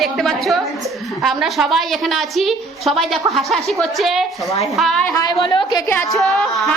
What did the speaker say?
দেখতে পাচ্ছ আমরা সবাই এখানে আছি, সবাই দেখো হাসাহাসি করছে। হাই হাই বলো, কে কে আছো?